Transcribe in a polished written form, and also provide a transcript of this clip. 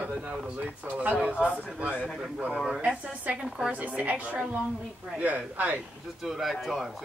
They know where the lead solo is. I can play it, but whatever. After the second chorus is the extra long lead break. Yeah, 8. Just do it 8 times.